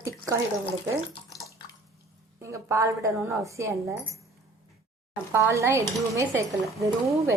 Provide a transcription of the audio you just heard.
திக்காகிடும் உங்களுக்கு. நீங்கள் பால் விடணும்னு அவசியம் இல்லை. நான் பால்லாம் எதுவுமே சேர்க்கல, வெறும்.